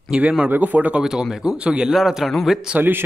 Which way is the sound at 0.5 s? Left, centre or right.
Right.